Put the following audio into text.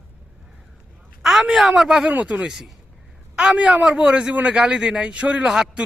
আমি আমার বাপের মতন হইছি, আমি আমার বউরের জীবনে গালি দিই নাই, শরীরে হাত তুলি।